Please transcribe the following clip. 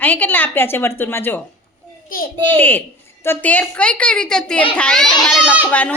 અહીંયા કેટલા આપ્યા છે વર્તુળમાં? જો, 13. તો 13 કઈ કઈ રીતે 13 થાય એ તમારે લખવાનું.